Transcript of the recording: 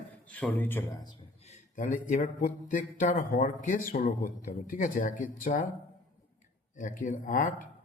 16ই চলে আসবে। তাহলে এবার প্রত্যেকটার হরকে 16 করতে হবে, ঠিক আছে? 1-এর 4, 1-এর 8।